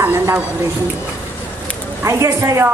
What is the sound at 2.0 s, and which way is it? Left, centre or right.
Speech, right.